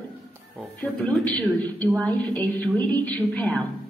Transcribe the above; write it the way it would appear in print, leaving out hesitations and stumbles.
The Bluetooth device is ready to pair.